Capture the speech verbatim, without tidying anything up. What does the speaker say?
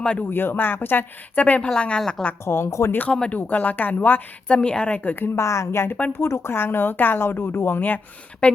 มาดูเยอะมาก เพราะฉะนั้นจะเป็นพลังงานหลักๆ ของคนที่เข้ามาดูกันละกันว่าจะมีอะไรเกิดขึ้นบ้าง อย่างที่เปิ้ลพูดทุกครั้งเนอะการเราดูดวงเนี่ยเป็น